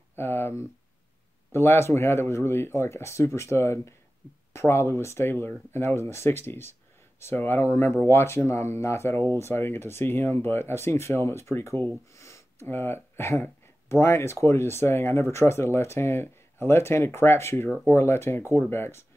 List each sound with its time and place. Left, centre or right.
0.2 s speech: left
12.2 s a sound: left
12.6 s speech: left